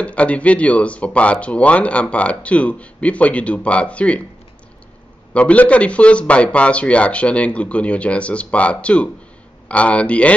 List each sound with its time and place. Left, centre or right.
0.0 s speech: centre
5.3 s speech: centre